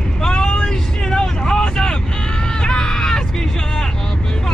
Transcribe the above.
Holy shit, that was awesome! Ah, screenshot that!